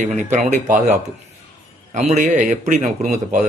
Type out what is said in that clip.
இப்போ நம்முடைய பாதுகாப்பு, நம்முடைய எப்படி நம்ம குடும்பத்தை பாதுகாப்பு.